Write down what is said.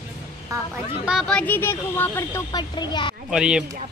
पापा जी, पापा जी देखो वहाँ पर तो पट रही है। और ये।